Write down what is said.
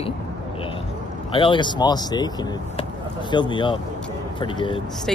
Yeah. I got like a small steak and it filled me up pretty good.